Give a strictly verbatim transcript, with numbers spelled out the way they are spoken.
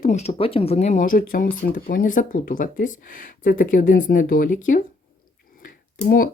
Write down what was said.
Тому що потім вони можуть в цьому синтепоні запутуватись. Це такий один з недоліків. Тому